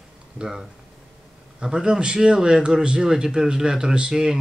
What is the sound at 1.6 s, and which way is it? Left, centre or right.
Speech, centre.